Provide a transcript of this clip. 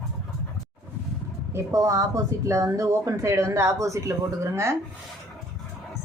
எப்போவும் ஆப்போசிட்டில் வந்து ஓப்பன் சைடு வந்து ஆப்போசிட்டில் போட்டுக்கிறோங்க.